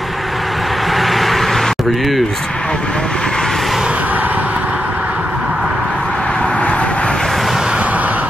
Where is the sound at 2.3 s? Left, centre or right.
Centre.